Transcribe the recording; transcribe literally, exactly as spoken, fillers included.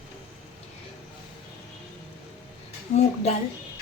মুগ ডাল।